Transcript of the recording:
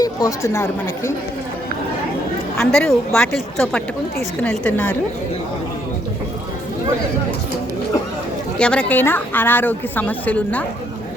పోస్తున్నారు మనకి. అందరూ బాటిల్స్తో పట్టుకుని తీసుకుని వెళ్తున్నారు. ఎవరికైనా అనారోగ్య సమస్యలున్నా.